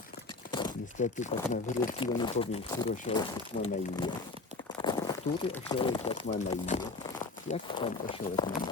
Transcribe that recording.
Niestety tak na wyrywki to nie powiem, który osiołek jak ma na imię. Który osiołek jak ma na imię? Jak pan osiołek ma na